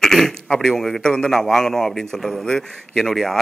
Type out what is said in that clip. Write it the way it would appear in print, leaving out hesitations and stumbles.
அப்படி உங்ககிட்ட வந்து நான் வாங்கணும் அப்படின்னு சொல்கிறது வந்து என்னுடைய.